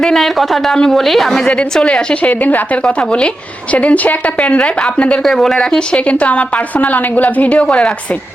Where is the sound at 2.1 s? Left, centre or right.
Left.